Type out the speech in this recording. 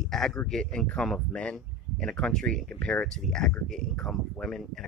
Aggregate income of men in a country and compare it to the aggregate income of women in a